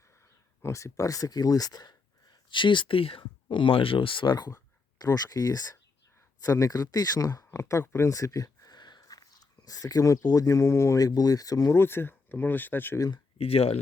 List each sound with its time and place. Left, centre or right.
0.6 s speech: left
4.9 s speech: left
11.0 s speech: left
11.7 s speech: left